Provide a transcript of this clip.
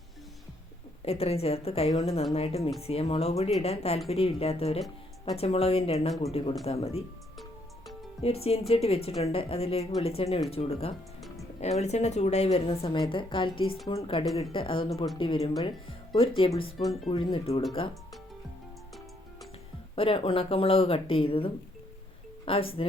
ഇത്രയും ചേർത്ത് കൈകൊണ്ട് നന്നായിട്ട് മിക്സ് ചെയ്യാം. മുളക് പൊടി ഇടാൻ താല്പര്യമില്ലാത്തവർ പച്ചമുളകിന്റെ എണ്ണം കൂട്ടി കൊടുത്താൽ മതി. ഈ ഒരു ചീനച്ചട്ടി വെച്ചിട്ടുണ്ട്. അതിലേക്ക് വെളിച്ചെണ്ണ ഒഴിച്ചു കൊടുക്കാം. വെളിച്ചെണ്ണ ചൂടായി വരുന്ന സമയത്ത് 1/4 ടീസ്പൂൺ കടുകിട്ട് അതൊന്ന് പൊട്ടി വരുമ്പോൾ 1 ടേബിൾ സ്പൂൺ ഉഴുന്നിട്ട് കൊടുക്കാം. ഒരു ഉണക്കമുളക് കട്ട് ചെയ്തതും ആവശ്യത്തിന്.